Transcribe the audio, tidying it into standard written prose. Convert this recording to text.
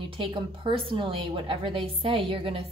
You take them personally, whatever they say, you're going to